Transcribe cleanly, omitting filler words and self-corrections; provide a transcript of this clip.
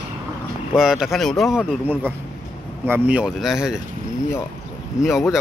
ပှၤတၢ်ခါန့ၣ်အိၣ်ဒီဒူၣ်တမူတကိး, ငါမံအီၣ်သ့ၣ်န့ၣ်ဟဲ, မံအီၣ်ဖိသ့ၣ်